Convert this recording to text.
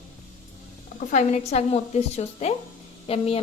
ఒక 5 మినిట్స్ ఆగి మూత తీసి చూస్తే యమ్మీ.